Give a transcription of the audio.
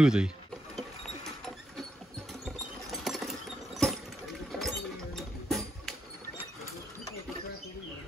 Smoothly.